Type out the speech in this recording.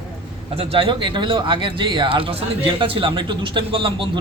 আচ্ছা যাই হোক, এটা হলো আগের যে আল্ট্রাসনিক জেলটা ছিল, আমরা একটু দুষ্টামি করলাম বন্ধু।